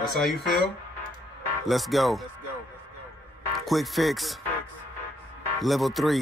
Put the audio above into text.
That's how you feel? Let's go. Quick fix. Level 3.